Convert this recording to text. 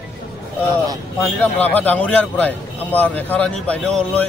পানীৰাম ৰাভা ডাঙৰীয়াৰ পৰাই আমাৰ ৰেখাৰাণী বাইদেউলৈ।